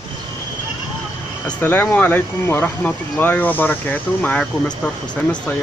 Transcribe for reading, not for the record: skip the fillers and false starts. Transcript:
السلام عليكم ورحمة الله وبركاته. معاكم مستر حسام الصياد.